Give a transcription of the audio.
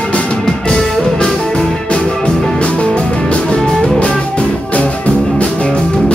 (no speech)